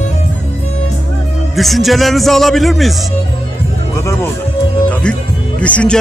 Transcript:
Düşüncelerinizi alabilir miyiz? Bu kadar mı oldu? Düşünce.